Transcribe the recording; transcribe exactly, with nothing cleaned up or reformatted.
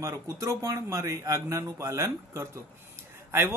મારો કૂતરો પણ મારી આજ્ઞાનું પાલન કરતો. આઈ.